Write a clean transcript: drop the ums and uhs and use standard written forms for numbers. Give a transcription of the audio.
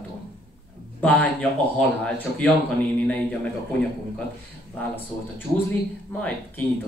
Bánja a halál, csak Janka néni ne igya meg a konyakunkat, válaszolta Csúzli, majd kinyitott.